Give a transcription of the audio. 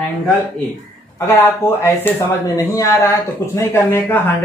Angle A. अगर आपको ऐसे समझ में नहीं आ रहा है तो कुछ नहीं करने का,